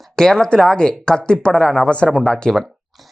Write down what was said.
കേരളത്തിലാകെ കത്തിപ്പടരാൻ അവസരമുണ്ടാക്കിയവൻ.